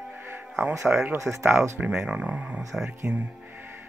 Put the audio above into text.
Vamos a ver los estados primero, ¿no? Vamos a ver quién.